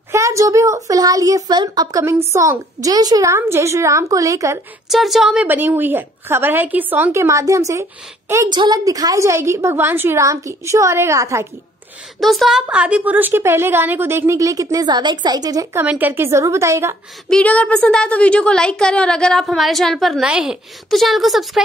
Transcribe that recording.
खैर जो भी हो, फिलहाल ये film upcoming song जय श्री राम जय श्री राम को लेकर चर्चाओं में बनी हुई है। खबर है कि सॉन्ग के माध्यम से एक झलक दिखाई जाएगी भगवान श्री राम की शौर्य गाथा की। दोस्तों, आप आदि पुरुष के पहले गाने को देखने के लिए कितने ज्यादा एक्साइटेड हैं, कमेंट करके जरूर बताइएगा। वीडियो अगर पसंद आए तो वीडियो को लाइक करें और अगर आप हमारे चैनल पर नए हैं तो चैनल को सब्सक्राइब।